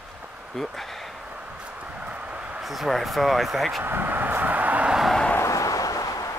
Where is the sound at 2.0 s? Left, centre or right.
Centre.